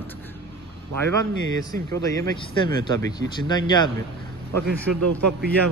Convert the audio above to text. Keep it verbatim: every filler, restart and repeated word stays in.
Hayvan niye yesin ki? O da yemek istemiyor tabii ki. İçinden gelmiyor. Bakın şurada ufak bir yem.